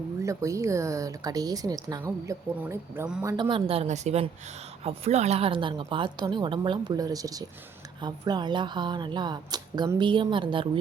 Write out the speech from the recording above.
உள்ளே போய் கடைசி நிறுத்தினாங்க. உள்ளே போனோடனே பிரம்மாண்டமாக இருந்தாருங்க சிவன். அவ்வளோ அழகாக இருந்தாருங்க. பார்த்தோன்னே உடம்பெல்லாம் புல்லரிச்சிருச்சு. அவ்வளோ அழகாக நல்லா கம்பீரமாக இருந்தார்.